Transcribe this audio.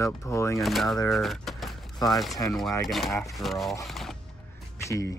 Up pulling another 510 wagon after all. P.